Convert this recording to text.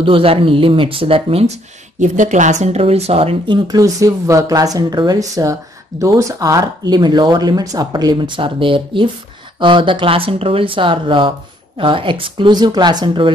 Those are in limits. So that means if the class intervals are in inclusive class intervals, those are limit, lower limits, upper limits are there. If the class intervals are exclusive class intervals,